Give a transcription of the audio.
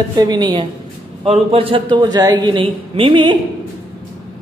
पे भी नहीं है और ऊपर छत तो वो जाएगी नहीं। मिमी।